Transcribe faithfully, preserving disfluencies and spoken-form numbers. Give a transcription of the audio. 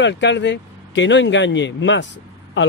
Alcalde, que no engañe más.